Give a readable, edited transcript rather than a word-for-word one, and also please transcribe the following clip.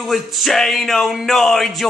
With Chain Nigel.